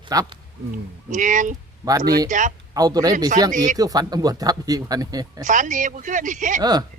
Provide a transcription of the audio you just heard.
จับ แม่น บาดนี้ ตำรวจจับ เอาตัวใดไปเสี่ยงอีก คือฝันตำรวจจับอีกบาดนี้ ฝันดีเมื่อคืนนี้ เออ